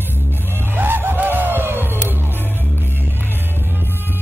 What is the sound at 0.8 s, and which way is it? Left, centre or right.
Music, right.